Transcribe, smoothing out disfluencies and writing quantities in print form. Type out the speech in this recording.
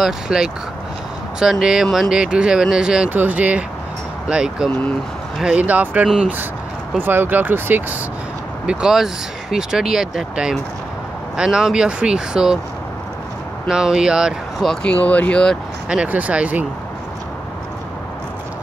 Like Sunday, Monday, Tuesday, Wednesday and Thursday, like in the afternoons from 5 o'clock to 6, because we study at that time. And now we are free, so now we are walking over here and exercising.